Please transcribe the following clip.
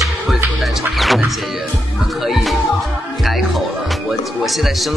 会做蛋炒饭的那些人，你们可以改口了。我现在生。